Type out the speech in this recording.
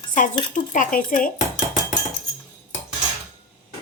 साजूक तूप टाकायचं आहे.